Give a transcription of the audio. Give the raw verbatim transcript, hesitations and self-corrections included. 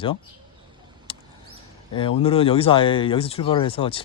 예, 오늘은 여기서 아예 여기서 출발을 해서.